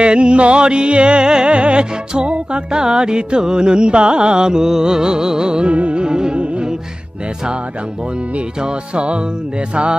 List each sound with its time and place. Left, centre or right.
0.0 s music: right
2.7 s music: right
5.7 s music: right
6.0 s music: right
6.3 s music: right
8.5 s music: right